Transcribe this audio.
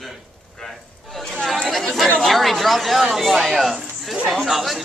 Okay? You already dropped down on my fist bump.